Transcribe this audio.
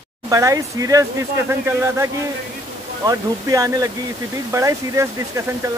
बड़ा ही serious discussion चल रहा था कि, और धूप भी आने लगी इसी बीच, बड़ा ही सीरियस डिस्कशन चल रहा।